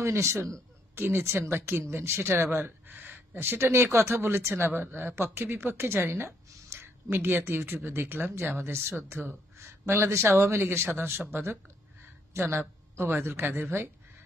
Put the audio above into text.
Nomination কিনেছেন বা কিনবেন, সেটার আবার সেটা নিয়ে কথা বলেছেন, আবার পক্ষে বিপক্ষে জানি না। মিডিয়াতে ইউটিউবে দেখলাম যে আমাদের শ্রদ্ধেয় বাংলাদেশ আওয়ামী লীগের সাধারণ সম্পাদক জনাব ওবায়দুল কাদের ভাই।